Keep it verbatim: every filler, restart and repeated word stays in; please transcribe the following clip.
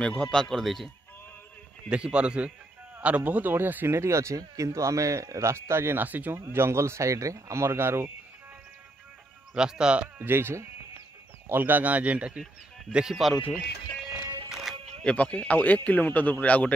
ମେଘୁଆ ପାଗ କରିଦେଇଛେ, ଦେଖିପାରୁଥିବେ। ଆର୍ ବହୁତ ବଢ଼ିଆ ସିନେରୀ ଅଛେ, କିନ୍ତୁ ଆମେ ରାସ୍ତା ଯେନ୍ ଆସିଛୁଁ ଜଙ୍ଗଲ ସାଇଡ଼୍ରେ, ଆମର୍ ଗାଁରୁ ରାସ୍ତା ଯାଇଛେ ଅଲଗା ଗାଁ ଯେନ୍ଟାକି ଦେଖିପାରୁଥିବେ। ଏ ପାଖେ ଆଉ ଏକ କିଲୋମିଟର ଦୂରରେ ଆଉ ଗୋଟେ।